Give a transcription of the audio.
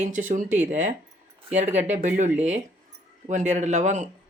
ಇಂಚು ಶುಂಠಿ ಇದೆ, 2 ಗಡ್ಡೆ ಬೆಳ್ಳುಳ್ಳಿ, ಒಂದೆರಡು ಲವಂಗ.